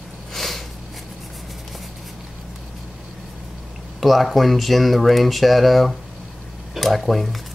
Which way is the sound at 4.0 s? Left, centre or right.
Centre.